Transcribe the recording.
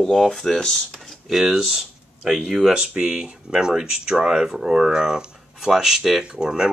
Off this is a USB memory drive or a flash stick or memory.